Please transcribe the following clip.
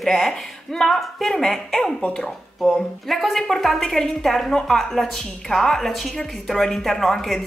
Ma per me è un po' troppo. La cosa importante è che all'interno ha la cica che si trova all'interno anche.